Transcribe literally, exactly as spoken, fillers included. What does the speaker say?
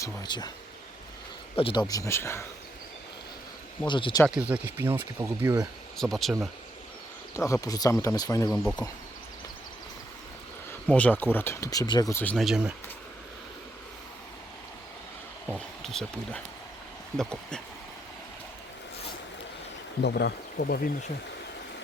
Słuchajcie. Będzie dobrze, myślę. Może dzieciaki tutaj jakieś pieniążki pogubiły. Zobaczymy. Trochę porzucamy, tam jest fajnie głęboko. Może akurat tu przy brzegu coś znajdziemy. O, tu sobie pójdę. Dokładnie. Dobra, pobawimy się.